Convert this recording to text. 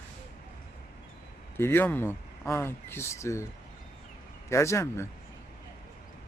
Geliyor mu? Aa, küstü. Gelecek mi?